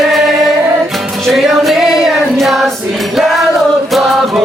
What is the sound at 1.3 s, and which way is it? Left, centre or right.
Music, centre.